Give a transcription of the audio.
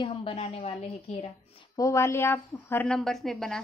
हम बनाने वाले हैं घेरा, वो वाले आप हर नंबर में बना।